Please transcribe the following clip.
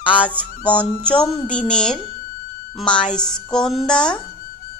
আজ পঞ্চম দিনের মা স্কন্দা।